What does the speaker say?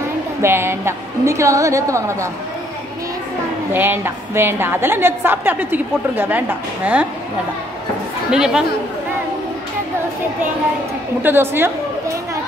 வேண்டாம். இன்னைக்கு வாங்கினதா நேற்று வாங்கினதா? வேண்டாம் வேண்டாம். அதெல்லாம் நேற்று சாப்பிட்டு அப்படியே தூக்கி போட்டுருங்க. வேண்டாம். வேண்டாம். நீங்கப்பா? முட்டை தோசையும்.